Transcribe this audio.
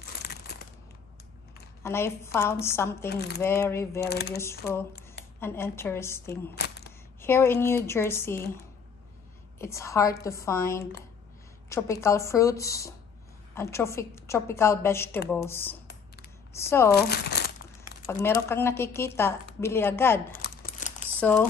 And I found something very, very useful and interesting. Here in New Jersey, it's hard to find tropical fruits and tropical vegetables. So, pag meron kang nakikita, bili agad. So,